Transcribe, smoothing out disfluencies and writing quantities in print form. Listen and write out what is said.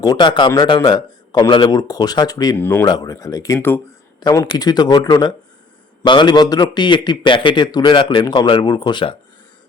গোটা কামরাটা না কমলালেবুর খোসা ছড়িয়ে নোংরা করে ফেলে। কিন্তু তেমন কিছুই তো ঘটলো না। বাঙালি ভদ্রলোকটি একটি প্যাকেটে তুলে রাখলেন কমলালেবুর খোসা।